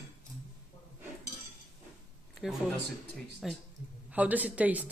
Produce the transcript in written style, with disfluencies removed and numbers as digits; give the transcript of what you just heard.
Careful. How does it taste? Ay. How does it taste?